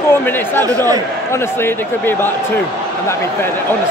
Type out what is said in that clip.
4 minutes added on. Honestly, there could be about 2, and that'd be fair. Honestly.